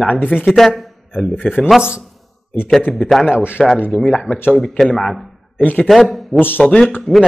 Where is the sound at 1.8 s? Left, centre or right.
Centre.